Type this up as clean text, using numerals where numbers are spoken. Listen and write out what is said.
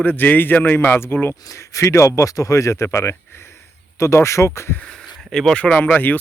যেই যেন এই মাছগুলো ফিডে অভ্যস্ত হয়ে যেতে পারে। তো দর্শক, এই বছর আমরা হিউজ।